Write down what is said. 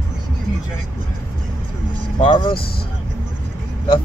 Marvelous.